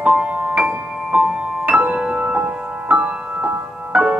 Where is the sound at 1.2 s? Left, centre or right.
Right.